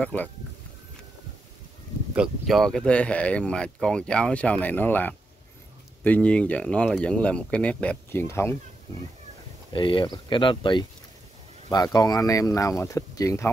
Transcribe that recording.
Rất là cực cho cái thế hệ mà con cháu sau này nó làm. Tuy nhiên nó là vẫn là một cái nét đẹp truyền thống. Thì cái đó tùy bà con anh em nào mà thích truyền thống.